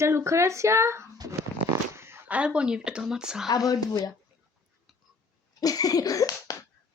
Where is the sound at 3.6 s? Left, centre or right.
Left.